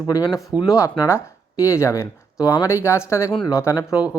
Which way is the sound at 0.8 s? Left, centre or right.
Left.